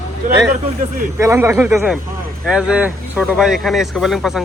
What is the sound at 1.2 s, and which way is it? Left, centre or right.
Speech, centre.